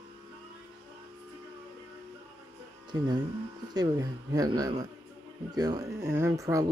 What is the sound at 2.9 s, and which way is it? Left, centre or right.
Speech, centre.